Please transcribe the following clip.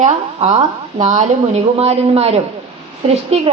ആ നാല് മുനികുമാരന്മാരും സൃഷ്ടി.